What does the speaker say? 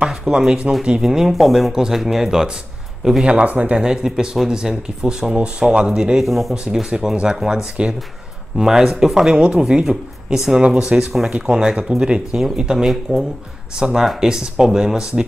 Particularmente não tive nenhum problema com os Redmi AirDots. Eu vi relatos na internet de pessoas dizendo que funcionou só o lado direito, não conseguiu sincronizar com o lado esquerdo. Mas eu farei um outro vídeo ensinando a vocês como é que conecta tudo direitinho e também como sanar esses problemas de